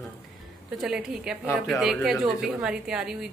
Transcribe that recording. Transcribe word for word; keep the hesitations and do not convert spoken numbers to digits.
तो चले ठीक है, फिर अभी देखते हैं जो भी हमारी तैयारी हुई।